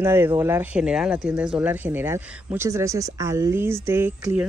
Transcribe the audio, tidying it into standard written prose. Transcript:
De Dólar General, la tienda es Dólar General. Muchas gracias a Liz de Clear.